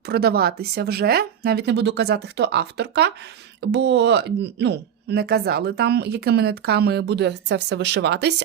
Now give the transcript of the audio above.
Продаватися вже. Навіть не буду казати, хто авторка, бо, ну, не казали там, якими нитками буде це все вишиватись.